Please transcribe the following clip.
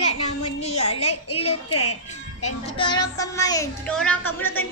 Nama ni adalah Electric. Dan kita orang akan main. Kita orang akan mulakan.